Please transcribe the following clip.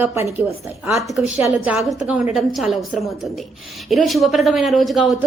పనికి వస్తాయి. ఆర్థిక విషయాల్లో జాగ్రత్తగా ఉండడం చాలా అవసరం అవుతుంది. ఈరోజు శుభప్రదమైన రోజుగా అవుతుంది.